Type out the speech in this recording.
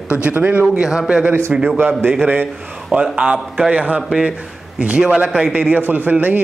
तो जितने लोग यहाँ पे अगर इस वीडियो को आप देख रहे हैं और आपका यहाँ पे ये वाला क्राइटेरिया फुलफिल नहीं